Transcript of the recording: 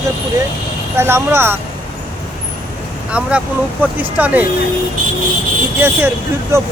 পুরে তাহলে আমরা কোনো প্রতিষ্ঠানে কি দেশের বৃদ্ধ।